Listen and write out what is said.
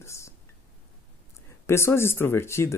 Pessoas extrovertidas